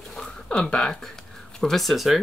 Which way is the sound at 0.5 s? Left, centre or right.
Left.